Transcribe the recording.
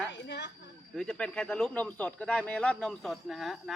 หรือจะเป็นแคนตาลูปนมสดก็ได้เมลอนนมสดนะฮะ